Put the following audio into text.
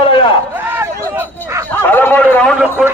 13 రౌండ్లు.